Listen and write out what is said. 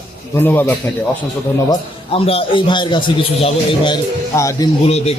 ধন্যবাদ আপনাকে, অসংখ্য ধন্যবাদ। আমরা এই ভাইয়ের কাছে কিছু যাব, এই ভাইয়ের ডিমগুলো দেখে।